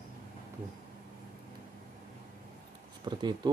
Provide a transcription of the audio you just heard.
Tuh. Seperti itu.